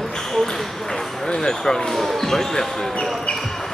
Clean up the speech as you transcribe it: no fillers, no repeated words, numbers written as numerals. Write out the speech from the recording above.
I think they're struggling with both of our serves.